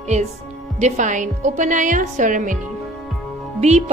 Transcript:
Is define Upanayana ceremony. B.